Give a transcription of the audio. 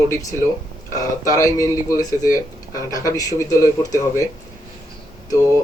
Supportive ছিল। তারাই mainly বলেছে যে ঢাকা বিশ্ববিদ্যালয়ে পড়তে হবে। তো।